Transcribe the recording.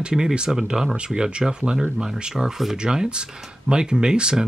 1987 Donruss, we got Jeff Leonard, minor star for the Giants. Mike Mason,